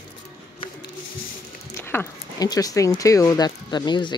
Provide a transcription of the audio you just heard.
Huh. Interesting too that the music.